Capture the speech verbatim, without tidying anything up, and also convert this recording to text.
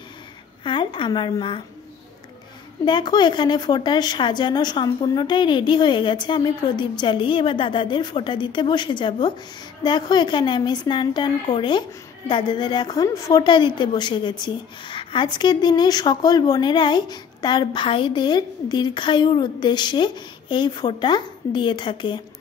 আর আমার মা। দেখো এখানে ফোঁটার সাজানো সম্পূর্ণটাই রেডি হয়ে গেছে। আমি প্রদীপ জ্বালিয়ে এবার দাদাদের ফোঁটা দিতে বসে যাব। দেখো এখানে আমি স্নান টান করে দাদাদের এখন ফোঁটা দিতে বসে গেছি। আজকের দিনে সকল বোনেরাই তার ভাইদের দীর্ঘায়ুর উদ্দেশ্যে এই ফোঁটা দিয়ে থাকে।